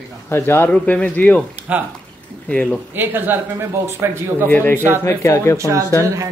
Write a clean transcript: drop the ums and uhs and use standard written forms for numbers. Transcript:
1000 रुपए में जियो। हाँ ये लो 1000 रुपए में बॉक्स पैक जियो का फोन, ये देखिए इसमें क्या क्या फंक्शन।